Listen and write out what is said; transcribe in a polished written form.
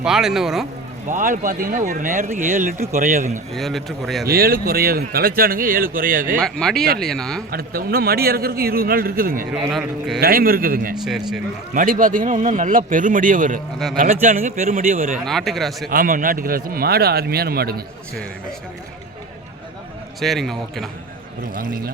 பால் என்ன வரும்? பால் பார்த்தீங்கன்னா ஒரு நேரத்துக்கு 7 லிட்டரு குறையாதுங்க. 7 லிட்டரு குறையாது. 7 குறையாதுங்க. தலைச்சானுங்க 7 குறையாது. மடியே இல்லையண்ணா? அடுத்த இன்னும் மடி இறக்குறதுக்கு 20 நாள் இருக்குதுங்க. 20 நாள் இருக்கு. டைம் இருக்குதுங்க. சரி சரிங்கண்ணா. மடி பார்த்தீங்கன்னா இன்னும் நல்லா பெருமடியே வரும். அதான். தலைச்சானுங்க பெருமடியே வரும். நாட்டு கிராஸு. ஆமாம், நாட்டு கிராஸ் மாடு அருமையான மாடுங்க. சரிங்கண்ணா சரிங்கண்ணா சரிங்கண்ணா, ஓகேண்ணா. அப்புறம் வாங்குனீங்களா?